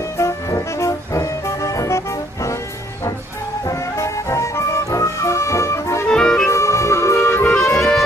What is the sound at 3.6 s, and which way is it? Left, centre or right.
Music, left.